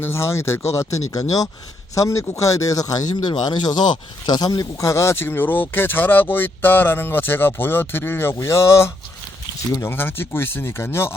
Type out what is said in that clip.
상황이 될 것 같으니까요. 삼립국화에 대해서 관심들 많으셔서, 자, 삼립국화가 지금 요렇게 자라고 있다라는 거 제가 보여드리려고요. 지금 영상 찍고 있으니까요.